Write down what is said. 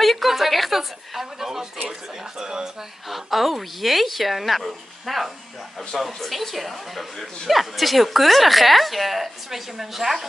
Je komt ook echt dat... Hij moet nog wel dicht aan de achterkant. Maar... Oh jeetje. Nou, Nou, wat vind je? Ja, het is heel keurig, hè? Het is een beetje mijn zaak.